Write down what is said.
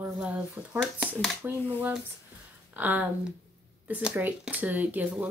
Love with hearts in between the loves. This is great to give a little